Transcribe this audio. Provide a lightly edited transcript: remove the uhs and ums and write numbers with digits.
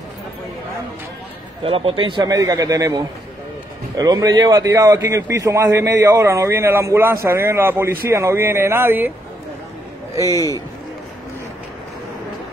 Esta es la potencia médica que tenemos. El hombre lleva tirado aquí en el piso más de media hora, no viene la ambulancia, no viene la policía, no viene nadie.